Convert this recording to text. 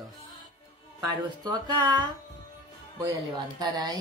Paro esto acá, voy a levantar ahí.